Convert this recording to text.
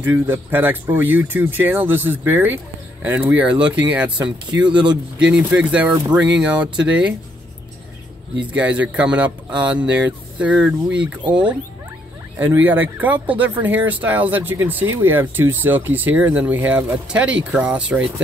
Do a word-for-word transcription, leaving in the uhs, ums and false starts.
To the Pet Expo YouTube channel. This is Barry, and we are looking at some cute little guinea pigs that we're bringing out today. These guys are coming up on their third week old, and we got a couple different hairstyles that you can see. We have two silkies here, and then we have a teddy cross right there.